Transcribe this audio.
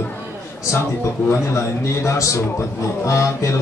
29 Nilaini dar 12 a.